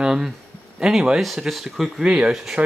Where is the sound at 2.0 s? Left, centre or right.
Centre.